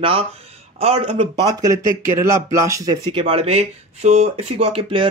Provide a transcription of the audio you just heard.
और हम लोग बात कर लेते हैं केरला ब्लास्टर्स एफसी के बारे में। सो एफसी गोवा के प्लेयर।